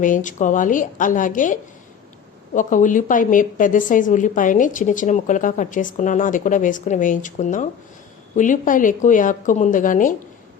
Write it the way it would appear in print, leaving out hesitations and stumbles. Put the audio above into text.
వేయించుకోవాలి. అలాగే ఒక ఉల్లిపాయ, పెద్ద సైజు ఉల్లిపాయని చిన్న చిన్న ముక్కలుగా కట్ చేసుకున్నాను, అది కూడా వేసుకుని వేయించుకుందాం. ఉల్లిపాయలు ఎక్కువ వేయక ముందుగానే.